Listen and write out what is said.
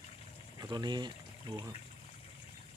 แล้วตัวนี้ดูครับ